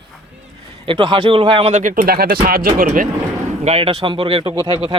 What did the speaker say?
একটু হাসিবুল ভাই আমাদেরকে একটু দেখাতে সাহায্য করবে গাড়িটা সম্পর্কে, একটু কোথায় কোথায়।